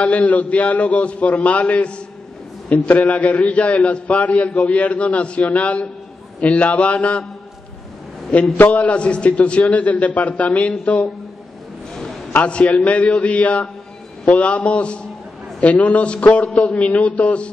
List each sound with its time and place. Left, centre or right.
0.0 s a man's voice: left
8.5 s a man's voice: left
12.4 s a man's voice: left